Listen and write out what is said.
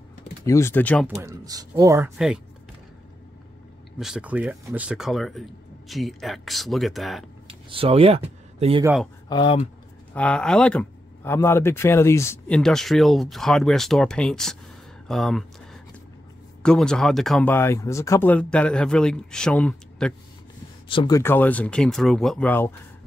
Use the jump wins. Or, hey, Mr. Clear, Mr. Color GX. Look at that. So, yeah, there you go. I like them. I'm not a big fan of these industrial hardware store paints. Good ones are hard to come by. There's a couple of that have really shown some good colors and came through well.